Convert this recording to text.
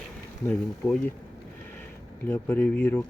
На вінподі для перевірок.